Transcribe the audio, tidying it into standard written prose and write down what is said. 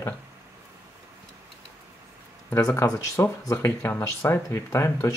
Для заказа часов заходите на наш сайт viptime.